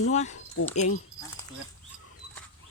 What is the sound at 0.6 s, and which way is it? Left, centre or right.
Speech, left.